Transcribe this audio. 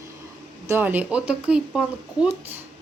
Далі, отакий пан Кот.